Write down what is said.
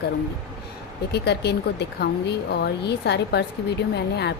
करूँगी, एक एक करके इनको दिखाऊंगी। और ये सारे पर्स की वीडियो मैंने।